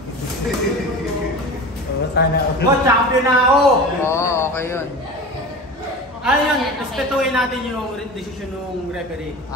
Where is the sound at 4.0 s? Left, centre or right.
Centre.